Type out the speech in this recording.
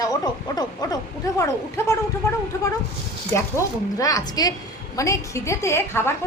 ওঠো ওঠো ওঠো, উঠে পড়ো উঠে পড়ো উঠে পড়ো উঠে পড়ো। দেখো বন্ধুরা, আজকে মানে খিদেতে খাবার।